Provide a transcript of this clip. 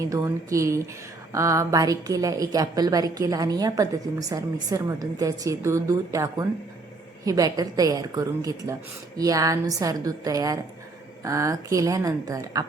दोन केळी बारीक केल्या, एक ॲपल बारीक केला आणि या पद्धतीनुसार मिक्सरमधून त्याचे दूध टाकून हे बॅटर तयार करून घेतलं. यानुसार दूध तयार केल्यानंतर.